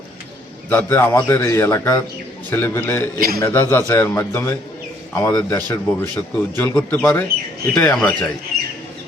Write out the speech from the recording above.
যাতে আমাদের এই এলাকার ছেলেপেলে এই মেধা যাচাইয়ের মাধ্যমে আমাদের দেশের ভবিষ্যৎকে উজ্জ্বল করতে পারে, এটাই আমরা চাই।